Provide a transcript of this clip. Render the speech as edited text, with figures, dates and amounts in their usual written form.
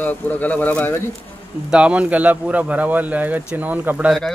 पूरा गला भरा हुआ आएगा जी। दामन गला पूरा भरा हुआ रहेगा, चिनौन कपड़ा।